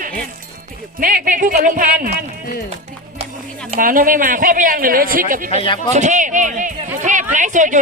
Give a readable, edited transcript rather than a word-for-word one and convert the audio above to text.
แม่พูดกับลุงพันธุ์ มาโนไม่มาข้อไปยังเหลือชิดกับสุเทพ สุเทพไลฟ์สดอยู่